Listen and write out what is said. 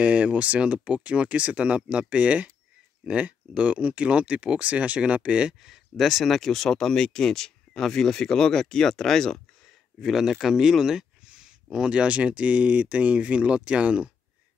Você anda um pouquinho aqui, você tá na PE, né? 1 quilômetro e pouco, você já chega na PE. Descendo aqui, o sol tá meio quente. A vila fica logo aqui atrás, ó. Vila Né Camilo, né? Onde a gente tem vindo loteando.